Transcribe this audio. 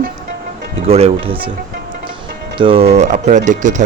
গড়ে উঠেছে। তো আপনারা দেখতে থাকুন।